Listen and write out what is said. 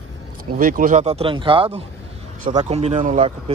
O veículo já tá trancado, só tá combinando lá com o